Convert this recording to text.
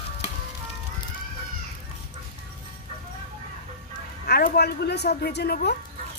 আরও বলগুলো সব ভেজে নেবো।